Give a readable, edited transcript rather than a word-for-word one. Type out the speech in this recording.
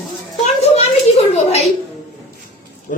কোন আমি কি করবো ভাই?